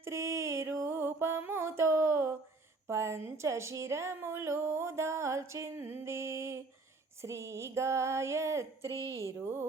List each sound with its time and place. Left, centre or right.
0.0 s mantra: right
1.4 s music: right
2.9 s a sound: right
8.9 s a woman's voice: left
9.4 s speech: right